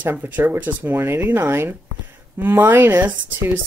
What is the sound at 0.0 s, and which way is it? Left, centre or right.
A woman's voice, right.